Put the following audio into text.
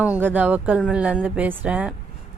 உங்கள் தவக்கல் மில்லேருந்து பேசுகிறேன்.